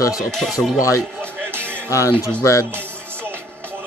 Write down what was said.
Sort of put some white and red.